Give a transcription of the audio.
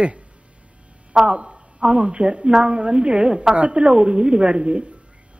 ஆமாங்க சார், நாங்கள் வந்து பக்கத்தில் ஒரு வீடு வருது.